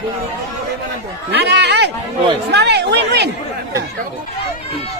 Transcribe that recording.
Ana, ay! Uy. Mami, win, win.